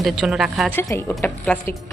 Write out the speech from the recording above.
জন্য রাখা আছে, তাই ওটা প্লাস্টিক।